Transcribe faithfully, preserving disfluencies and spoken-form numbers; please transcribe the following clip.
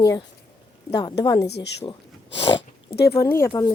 Ні, да, два не зійшло. Де вони, я вам не